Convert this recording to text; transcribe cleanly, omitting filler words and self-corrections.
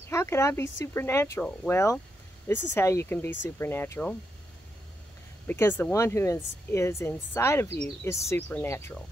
How could I be supernatural? Well, this is how you can be supernatural. Because the one who is inside of you is supernatural.